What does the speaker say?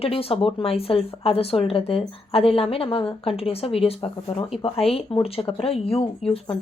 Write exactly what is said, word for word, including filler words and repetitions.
Introduce about my self அதை சொல்கிறது, அது எல்லாமே நம்ம கண்டினியூஸாக வீடியோஸ் பார்க்க போகிறோம். இப்போ ஐ முடிச்சக்கப்புறம் you use பண்ணுறோம்.